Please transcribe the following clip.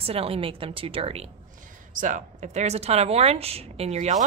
Accidentally make them too dirty. So if there's a ton of orange in your yellow,